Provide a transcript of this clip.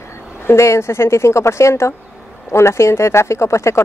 De un 65%, un accidente de tráfico pues te corta.